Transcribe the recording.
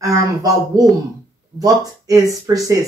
Waarom? Wat is precies?